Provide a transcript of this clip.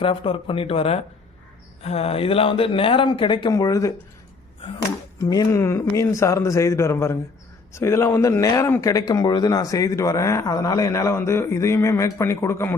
Craft work பண்ணிட்டு வரேன். இதெல்லாம் வந்து நேரம் கிடைக்கும் பொழுது மீன் மீன் சார்ந்து செய்துட்டு வரேன் பாருங்கள். ஸோ இதெல்லாம் வந்து நேரம் கிடைக்கும் பொழுது நான் செய்துட்டு வரேன். அதனால் என்னால் வந்து இதையுமே மேக் பண்ணி கொடுக்க முடியும்.